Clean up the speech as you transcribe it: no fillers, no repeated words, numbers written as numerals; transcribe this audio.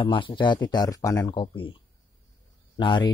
Maksud saya tidak harus panen kopi. Nah, hari